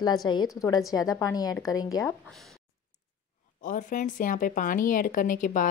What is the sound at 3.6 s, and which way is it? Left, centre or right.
A woman's voice, left.